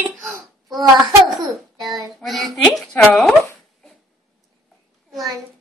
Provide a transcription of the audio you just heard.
What do you think, Toph? One.